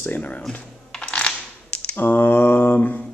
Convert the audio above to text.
Staying around.